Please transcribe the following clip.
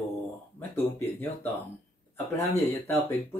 Maiv dungx bieqc hnyouv dorngc. Apc^laa^ham yaac yietc dauh benx butv